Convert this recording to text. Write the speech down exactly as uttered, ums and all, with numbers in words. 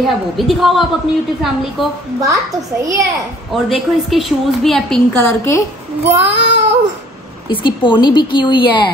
है वो भी दिखाओ आप अपनी यूट्यूब फैमिली को। बात तो सही है। और देखो इसके शूज भी है पिंक कलर के। वाह, इसकी पोनी भी की हुई है।